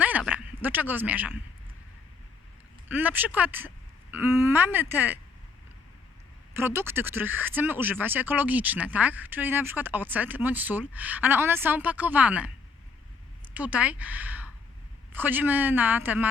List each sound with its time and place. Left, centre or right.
0.0 s speech: centre
2.9 s speech: centre
6.5 s speech: centre
13.5 s speech: centre